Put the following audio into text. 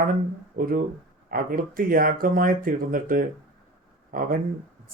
ഒരു അകൃത്യയാഗമായി തീർന്നിട്ട് അവൻ.